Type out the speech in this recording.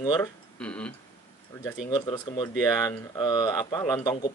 Rujak cingur, terus kemudian apa, lontong.